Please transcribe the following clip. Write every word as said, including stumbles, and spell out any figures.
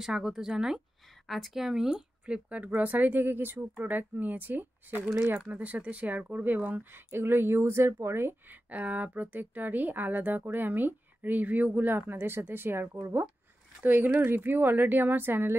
স্বাগত জানাই। আজকে আমি ফ্লিপকার্ট গ্রসারি থেকে কিছু প্রোডাক্ট নিয়েছি, সেগুলোই আপনাদের সাথে শেয়ার করব এবং এগুলো ইউজের পরে প্রত্যেকটারই আলাদা করে আমি রিভিউগুলো আপনাদের সাথে শেয়ার করব। তো এগুলো রিভিউ অলরেডি আমার চ্যানেলে।